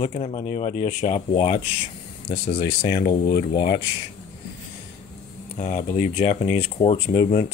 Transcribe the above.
Looking at my new IdeaShop watch. This is a sandalwood watch. I believe Japanese quartz movement.